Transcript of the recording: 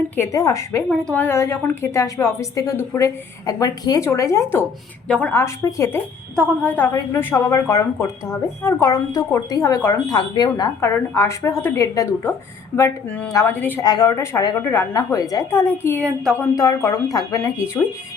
খেতে আসবে, মানে তোমার দাদা যখন খেতে আসবে অফিস থেকে দুপুরে একবার খেয়ে চলে যায়, তো যখন আসবে খেতে তখন হয়তো তরকারিগুলো সব আবার গরম করতে হবে। আর গরম তো করতেই হবে, গরম থাকবেও না, কারণ আসবে হয়তো 1:30 2টো, বাট আমার যদি 11টা 11:30 রান্না হয়ে যায় তাহলে কি তখন তো আর গরম থাকবে না কিছুই।